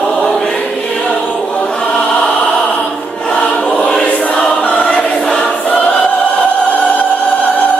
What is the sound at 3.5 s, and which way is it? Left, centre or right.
Choir, left.